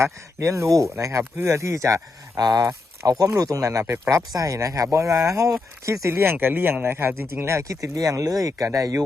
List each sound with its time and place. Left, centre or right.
0.0 s speech: right
2.4 s speech: right
3.3 s speech: right
6.1 s speech: right